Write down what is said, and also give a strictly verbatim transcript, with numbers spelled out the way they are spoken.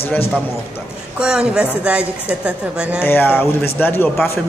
Já está morta. Qual é a universidade que você está trabalhando? É a Universidade Obafemi.